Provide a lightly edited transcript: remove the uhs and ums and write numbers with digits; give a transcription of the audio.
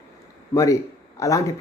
మరి అలాంటి.